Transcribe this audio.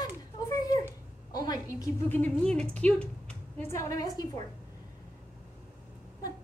Over here. Oh my, you keep looking at me and it's cute. That's not what I'm asking for. Come on.